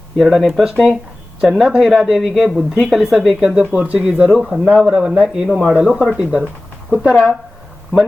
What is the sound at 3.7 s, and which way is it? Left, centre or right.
Speech, right.